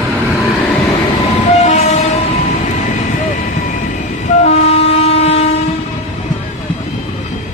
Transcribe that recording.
(no speech)